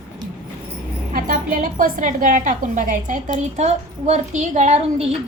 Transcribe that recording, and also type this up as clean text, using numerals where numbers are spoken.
आता आपल्याला पसरट गळा टाकून बघायचा आहे. तर इथं वरती गळा रुंदी ही.